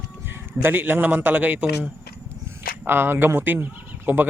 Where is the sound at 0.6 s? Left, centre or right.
Right.